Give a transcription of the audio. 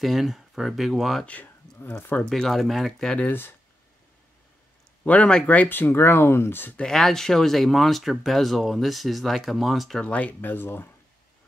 Thin for a big watch, for a big automatic, that is. What are my gripes and groans? The ad shows a monster bezel, and this is like a monster light bezel.